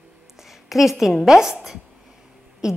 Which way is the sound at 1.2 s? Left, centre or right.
Centre.